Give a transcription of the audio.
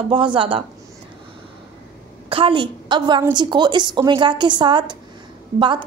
बहुत ज़्यादा। खाली अब वांगजी को इस ओमेगा के साथ बात।